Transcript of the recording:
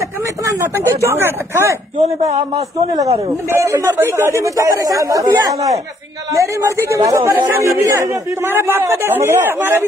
चक्कर में इतना नौटंकी क्यों कर रखा है? क्यों नहीं आप मास्क क्यों नहीं लगा रहे हो? मेरी मर्जी क्योंकि मुझको परेशानी होती है, मेरी मर्जी की मुझको परेशानी होती है। तुम्हारे बाप का देश नहीं है, हमारा भी।